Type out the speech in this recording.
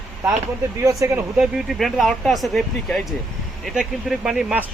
তারপর বিয়ে হচ্ছে এখানে হুদা বিউটি ব্র্যান্ডের আরেকটা আছে রেপ্লিকা, এই যে এটা কিন্তু মানে।